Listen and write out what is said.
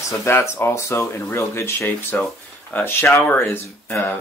So that's also in real good shape. So shower is